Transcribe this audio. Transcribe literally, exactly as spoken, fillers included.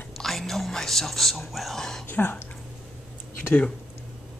I know myself so well. Yeah, you do.